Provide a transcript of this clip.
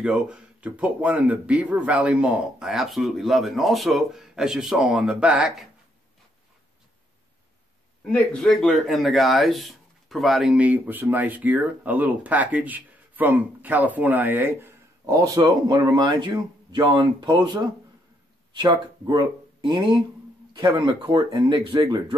Ago to put one in the Beaver Valley Mall. I absolutely love it. And also, as you saw on the back, Nick Ziegler and the guys providing me with some nice gear, a little package from California. Also, want to remind you, John Posa, Chuck Guerini, Kevin McCourt, and Nick Ziegler.